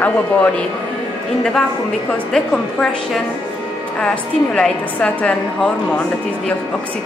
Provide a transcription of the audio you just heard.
Our body in the vacuum, because decompression stimulates a certain hormone that is the oxytocin.